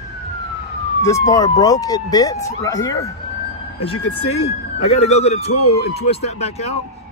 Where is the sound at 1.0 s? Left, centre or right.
Centre.